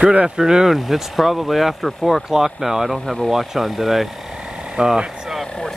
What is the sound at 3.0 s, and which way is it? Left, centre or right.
Speech, centre.